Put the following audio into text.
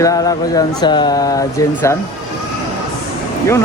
Kilala ko dyan sa GenSan. Yung